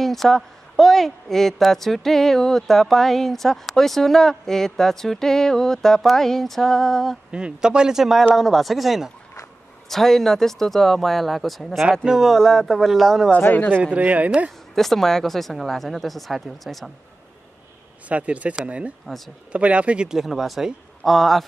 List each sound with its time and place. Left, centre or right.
0.0 s a woman's voice: centre
7.2 s a man's voice: centre
9.8 s a woman's voice: centre
13.4 s speech: left
13.9 s speech: right
14.8 s a woman's voice: centre
18.0 s speech: right
19.0 s a woman's voice: centre
19.5 s speech: right
20.1 s a woman's voice: centre